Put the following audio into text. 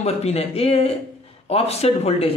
নম্বর পিনে এ offset voltage.